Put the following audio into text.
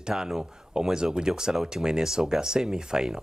5 omwezi ogujja okusalawo ttiimu eneesooga semi final.